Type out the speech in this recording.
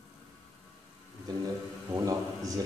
إذن هنا زر.